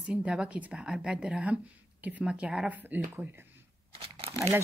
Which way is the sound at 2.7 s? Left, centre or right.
Right.